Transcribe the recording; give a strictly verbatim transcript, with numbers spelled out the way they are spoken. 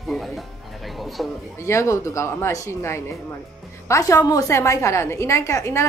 田舎行こう。ရန်ကုန်တူကောင်အမရှိနိုင်နေအမဘာရှောမို့ဆဲမိုက်ခါတာနေအီနိုင်ကအီနာ။